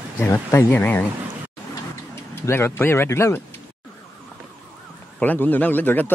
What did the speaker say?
ජගත් අයියා නෑ නේ. ජගත් අයියා වැටිලාද? බලන්න තුන් දෙනා ජගත්.